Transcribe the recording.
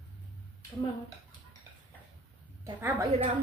Cảm ơn. Cà pháo bỏ vô đâu?